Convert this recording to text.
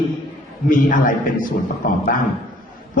มีอะไรเป็นส่วนประกอบบ้าง